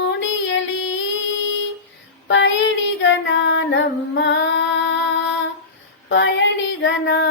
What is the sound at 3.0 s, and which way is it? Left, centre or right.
Female singing, left.